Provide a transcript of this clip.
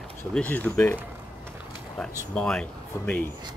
So this is the bit that's for me.